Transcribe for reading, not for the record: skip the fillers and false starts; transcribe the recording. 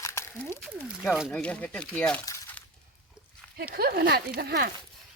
เจ้าน่ะอย่าเฮ็ดจักเที่ย เฮ็ดคือขนาดอีกต่างหาก